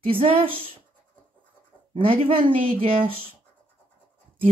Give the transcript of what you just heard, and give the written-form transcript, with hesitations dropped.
10-es, 44-es,